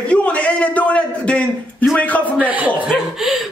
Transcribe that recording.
If you on the internet doing that, then you ain't come from that cloth, nigga.